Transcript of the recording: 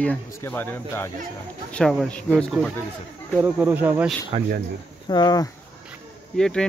उसके बारे में बताया गया सर। शाबाश, गुड गुड, करो करो, शाबाश। हाँ जी, हाँ जी। ये ट्रेन।